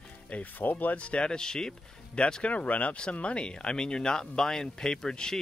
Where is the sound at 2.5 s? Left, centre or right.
Left.